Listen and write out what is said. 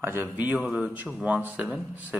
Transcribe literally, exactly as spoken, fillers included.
আচ্ছা, ভি হবে হচ্ছে one seven seven.